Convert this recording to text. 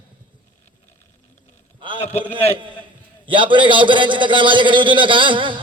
हा पूर्ण आहे. यापुढे गावकऱ्यांची तक्रार माझ्याकडे येऊ देऊ नका.